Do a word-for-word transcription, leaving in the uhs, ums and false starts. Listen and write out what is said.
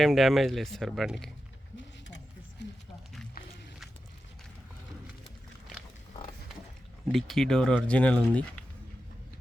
ఏం డ్యామేజ్ లేదు సార్ బండికి. Dicky door original ఉంది.